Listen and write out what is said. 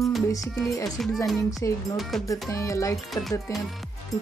Basically ऐसी designing से ignore कर देते हैं या लाइट कर देते हैं।